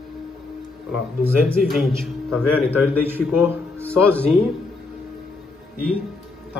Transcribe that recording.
Olha lá, 220, tá vendo? Então ele identificou sozinho e tá.